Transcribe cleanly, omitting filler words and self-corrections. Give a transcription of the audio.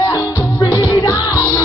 Freedom.